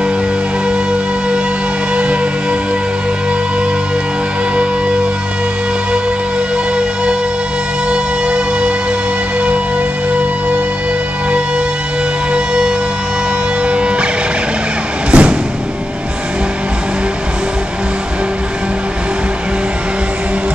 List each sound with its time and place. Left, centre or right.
4.6 s music: right
7.9 s music: centre
13.7 s music: right
15.0 s music: right